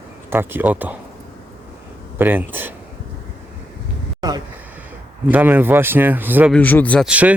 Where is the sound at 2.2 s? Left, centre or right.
Centre.